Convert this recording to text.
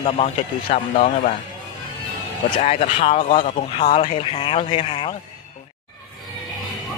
ដល់ម៉ោងចុចទូរស័ព្ទម្ដងហើយបាទគាត់ឆ្អែតគាត់ហល់គាត់កំពុងហល់ហេលហាលហេលហាល។